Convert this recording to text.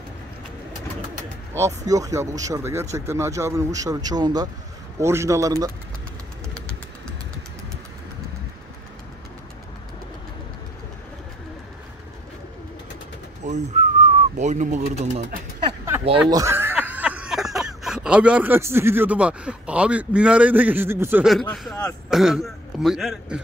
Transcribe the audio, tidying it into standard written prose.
Af yok ya bu kuşlarda. Gerçekten Naci abinin kuşların çoğunda orijinallarında. Oy, boynumu kırdın lan. Vallahi. Abi arkası gidiyordum ha. Abi minareyi de geçtik bu sefer. Az.